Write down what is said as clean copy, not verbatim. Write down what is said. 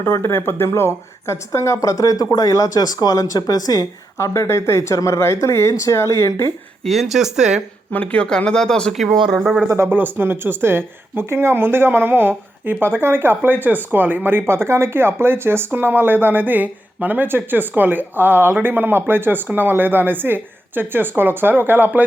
ఉన్నటువంటి నేపథ్యంలో ఖచ్చితంగా ప్రతి రైతు కూడా ఇలా చేసుకోవాలని చెప్పేసి అప్డేట్ అయితే ఇచ్చారు. మరి రైతులు ఏం చేయాలి, ఏంటి, ఏం చేస్తే మనకి యొక్క అన్నదాత సుఖీభవ రెండో విడత డబ్బులు వస్తుందని చూస్తే, ముఖ్యంగా ముందుగా మనము ఈ పథకానికి అప్లై చేసుకోవాలి. మరి ఈ పథకానికి అప్లై చేసుకున్నామా లేదా అనేది మనమే చెక్ చేసుకోవాలి. ఆల్రెడీ మనం అప్లై చేసుకున్నామా లేదా అనేసి చెక్ చేసుకోవాలి ఒకసారి. ఒకవేళ అప్లై